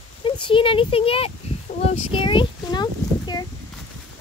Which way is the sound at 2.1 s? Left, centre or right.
Centre.